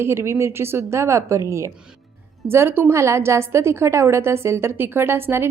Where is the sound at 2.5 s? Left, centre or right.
Right.